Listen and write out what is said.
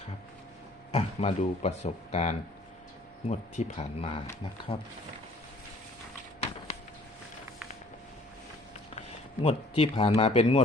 ครับ มาดูประสบการณ์ งวดที่ผ่านมานะครับ งวดที่ผ่านมาเป็นงวด